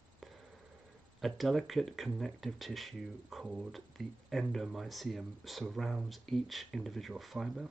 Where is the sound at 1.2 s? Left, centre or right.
Centre.